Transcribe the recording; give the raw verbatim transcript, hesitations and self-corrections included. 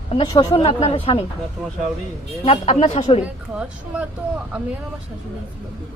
আপনার শ্বশুর না আপনার স্বামী? না তোমার শাশুড়ি? না আপনার শাশুড়ি? খাওয়ার সময় তো আমি আর আমার শাশুড়ি ছিলাম।